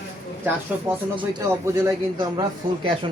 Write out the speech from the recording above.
495টা উপজেলায় কিন্তু আমরা full cash on.